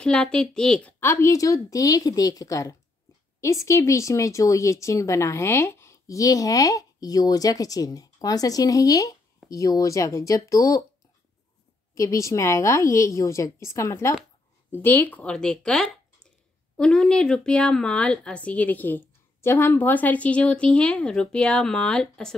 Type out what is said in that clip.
खिलाते देख, अब ये जो देख देख कर, इसके बीच में जो ये चिन्ह बना है ये है योजक चिन्ह। कौन सा चिन्ह है ये? योजक। जब दो के बीच में आएगा ये योजक, इसका मतलब देख और देखकर। उन्होंने रुपया माल ये देखिए जब हम बहुत सारी चीज़ें होती हैं, रुपया माल।